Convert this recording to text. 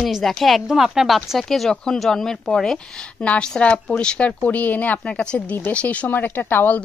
জিনিস দেখে একদম আপনার বাচ্চাকে যখন জন্মের পরে নার্সরা পরিষ্কার করিয়ে এনে আপনার কাছে দিবে, সেই সময় একটা টাওয়াল।